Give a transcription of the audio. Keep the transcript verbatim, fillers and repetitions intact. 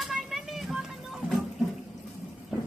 ทำไมไม่มีคนมาดู